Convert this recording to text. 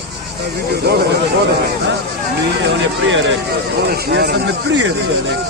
Nije, on je prije rekao. Ja sam me prije rekao.